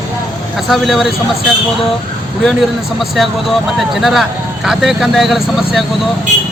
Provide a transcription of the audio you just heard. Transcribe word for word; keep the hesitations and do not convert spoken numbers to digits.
ಕಸ ವಿಲೇವಾರಿ ಸಮಸ್ಯೆ ಆಗ್ಬೋದು, ಕುಡಿಯೋ ನೀರಿನ ಸಮಸ್ಯೆ ಆಗ್ಬೋದು, ಮತ್ತು ಜನರ ಖಾತೆ ಕಂದಾಯಗಳ ಸಮಸ್ಯೆ ಆಗ್ಬೋದು.